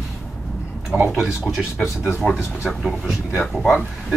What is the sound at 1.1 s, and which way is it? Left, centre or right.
Speech, centre.